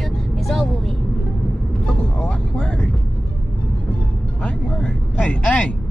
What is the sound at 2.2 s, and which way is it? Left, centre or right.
Vehicle, centre.